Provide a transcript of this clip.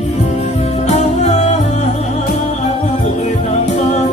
啊，袂当。